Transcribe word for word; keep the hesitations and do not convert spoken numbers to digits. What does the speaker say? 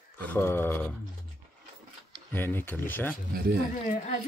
خب، یعنی کلوشه؟ آره.